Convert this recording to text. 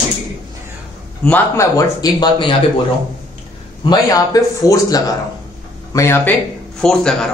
Degree. Mark my words, एक बात मैं यहाँ पे बोल रहा हूं, मैं यहाँ पे फोर्स लगा रहा हूं, मैं यहाँ पे फोर्स लगा रहा हूं।